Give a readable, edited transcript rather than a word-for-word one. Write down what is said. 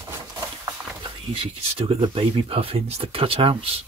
Look at these, you can still get the baby puffins, the cutouts.